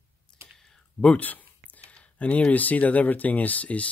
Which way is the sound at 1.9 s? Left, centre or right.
Left.